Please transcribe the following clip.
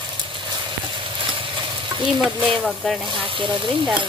ಈ ಮೊದಲೇ ಒಗ್ಗರಣೆ ಹಾಕಿರೋದ್ರಿಂದ.